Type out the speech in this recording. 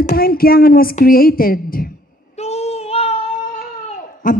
Time Kiangan was created, ang